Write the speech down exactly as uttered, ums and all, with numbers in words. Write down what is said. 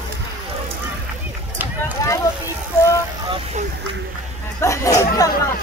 Bravo Pippo!